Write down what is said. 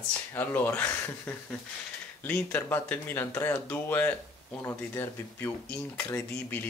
Allora, l'Inter batte il Milan 3-2, uno dei derby più incredibili.